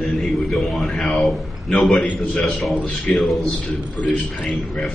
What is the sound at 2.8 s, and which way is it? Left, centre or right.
Speech, left.